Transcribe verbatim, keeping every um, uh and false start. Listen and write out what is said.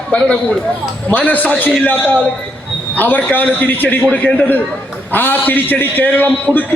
ഭരണകൂടം, മനസാക്ഷിയില്ലാത്ത ആൾ, അവർക്കാണ് തിരിച്ചടി കൊടുക്കേണ്ടത്. ആ തിരിച്ചടി കേരളം കൊടുക്കുക.